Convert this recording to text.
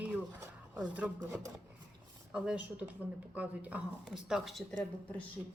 Зробили. Але що тут вони показують? Ага, ось так ще треба пришити.